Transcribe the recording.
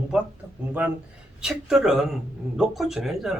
공부한 책들은 놓고 지내잖아.